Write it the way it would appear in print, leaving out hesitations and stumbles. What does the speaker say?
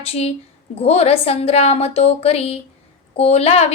घोर संग्राम तो करी. कोला.